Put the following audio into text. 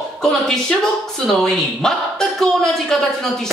このティッシュボックスの上に全く同じ形のティッシ